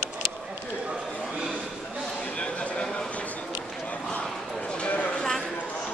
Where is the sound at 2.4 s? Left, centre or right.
Centre.